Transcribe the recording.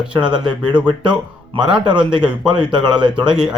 ದಕ್ಷಿಣದಲ್ಲಿ ಬೀಡುಬಿಟ್ಟು ಮರಾಠರೊಂದಿಗೆ ವಿಫಲ ಯುದ್ಧಗಳಲ್ಲಿ ತೊಡಗಿ.